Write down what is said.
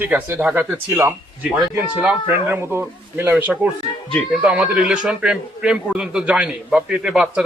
ঠিক আছে, ঢাকাতে ছিলাম, অনেকদিন ছিলাম, ফ্রেন্ডের মতো মেলামেশা করছি, কিন্তু আমাদের রিলেশন প্রেম প্রেম পর্যন্ত যায়নি বা পেটে বাচ্চা।